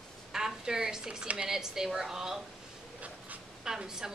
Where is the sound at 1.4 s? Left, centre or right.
Centre.